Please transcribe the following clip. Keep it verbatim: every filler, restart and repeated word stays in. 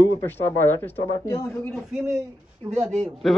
Para eles trabalhar, que eles trabalham com... Tem um joguinho do filme e o verdadeiro.